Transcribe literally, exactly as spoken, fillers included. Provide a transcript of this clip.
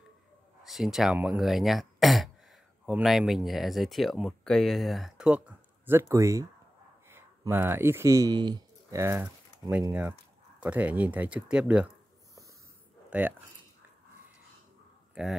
Xin chào mọi người nha. Hôm nay mình sẽ giới thiệu một cây thuốc rất quý mà ít khi mình có thể nhìn thấy trực tiếp được. Đây ạ.